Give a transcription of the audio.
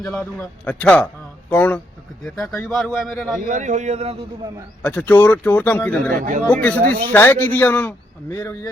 जला दूंगा। ਅੱਛਾ। हाँ। ਕੌਣ? तो देता, कई बार हुआ है मेरे नाल। ਹੋਈ ਇਹਦੇ ਨਾਲ ਤੂੰ ਤੂੰ ਮੈਂ। ਅੱਛਾ, ਚੋਰ ਚੋਰ ਧਮਕੀ ਦਿੰਦੇ ਨੇ। ਉਹ ਕਿਸ ਦੀ ਸ਼ੈ ਕਿਹਦੀ ਆ ਉਹਨਾਂ ਨੂੰ? मेरे ये।